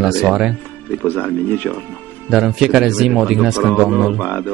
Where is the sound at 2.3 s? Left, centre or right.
Centre.